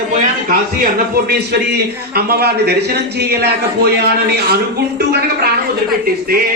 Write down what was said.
పోయాను, కాశీ అన్నపూర్ణేశ్వరి అమ్మవారిని దర్శనం చేయలేకపోయానని అనుకుంటూ కనుక ప్రాణం వదిలిపెట్టేస్తే.